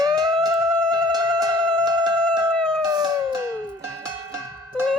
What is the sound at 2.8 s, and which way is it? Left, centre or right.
Howl, centre.